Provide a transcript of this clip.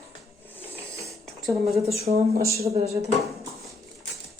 Çok canım acıdı şu an, aşırı derecede.